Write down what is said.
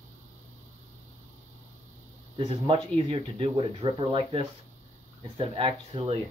This is much easier to do with a dripper like this instead of actually